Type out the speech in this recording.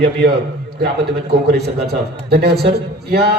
ग्रामदैवत कोकरे संघाचा. धन्यवाद सर. या.